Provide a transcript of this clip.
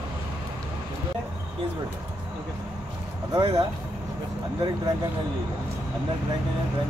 Case పెడతారు. అర్థమైందా? అందరికి drunk and drive చేయదు, అందరికి drunk and drunk.